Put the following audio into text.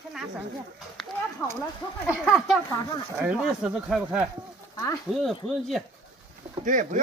先拿绳去，这要跑了可坏事。要跑上哪？哎，那绳子开不开？啊？不用系。对，不用。